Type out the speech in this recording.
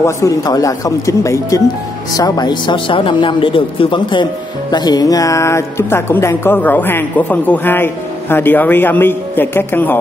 Qua số điện thoại là 0979 676655 để được tư vấn thêm. Là hiện chúng ta cũng đang có rổ hàng của phân khu 2 The Origami và các căn hộ.